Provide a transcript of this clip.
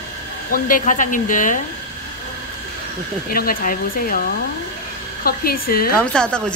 꼰대 과장님들 이런 거 잘 보세요. 커피스. 감사하다고.